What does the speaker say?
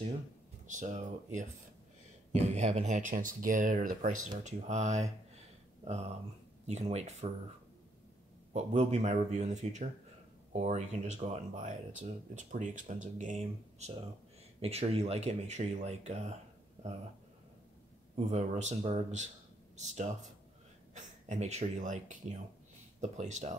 Soon. So if you haven't had a chance to get it or the prices are too high, you can wait for what will be my review in the future, or you can just go out and buy it. It's a pretty expensive game, so make sure you like it. Make sure you like Uwe Rosenberg's stuff, and make sure you like the play style.